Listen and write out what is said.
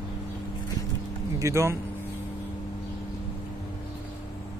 Gidon.